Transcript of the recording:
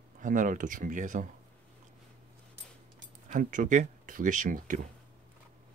하나를 더 준비해서 한쪽에 두 개씩 묶기로.